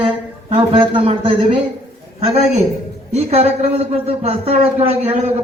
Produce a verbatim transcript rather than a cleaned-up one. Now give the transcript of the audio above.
ನಾವು ಪ್ರಯತ್ನ ಮಾಡ್ತಾ ಇದ್ದೀವಿ. ಹಾಗಾಗಿ ಈ ಕಾರ್ಯಕ್ರಮದ ಕುರಿತು ಪ್ರಾಸ್ತಾವಿಕವಾಗಿ ಹೇಳಬೇಕು.